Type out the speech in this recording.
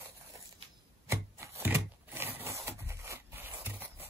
(no speech)